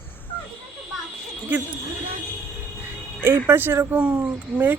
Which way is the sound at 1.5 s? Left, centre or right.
Right.